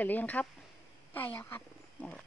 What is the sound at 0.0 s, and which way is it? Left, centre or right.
Speech, left.